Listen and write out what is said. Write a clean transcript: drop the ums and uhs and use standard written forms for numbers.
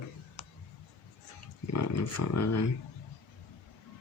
Faladan.